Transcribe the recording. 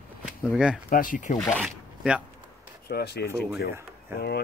There we go. That's your kill button. Yeah. So that's the engine kill. Yeah. All right.